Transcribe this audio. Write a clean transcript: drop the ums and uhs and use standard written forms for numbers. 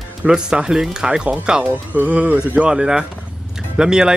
รถซาเล้งขายของเก่าเออสุดยอดเลยนะ แล้วมีอะไร